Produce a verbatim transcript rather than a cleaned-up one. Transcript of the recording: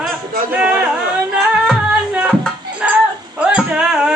না না না না।